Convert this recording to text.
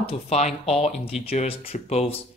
To find all integers triples.